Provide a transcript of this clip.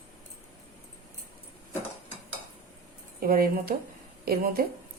এবার এর মধ্যে।